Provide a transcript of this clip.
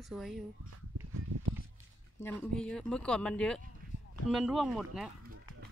สวยอยู่ ยังไม่เยอะ เมื่อก่อนมันเยอะ มันร่วงหมดแล้ว